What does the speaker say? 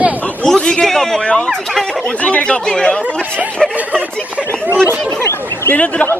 오지개가 뭐야? 오지개가 뭐야? 오지개, 오지개, 오지개. 얘네들은.